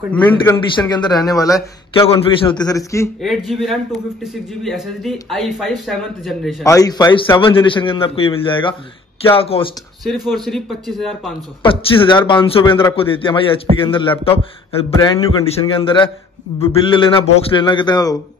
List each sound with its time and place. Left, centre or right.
0.1 s a man's voice: centre
3.2 s speech: centre
6.6 s a man's voice: centre
10.0 s speech: centre
11.6 s a man's voice: left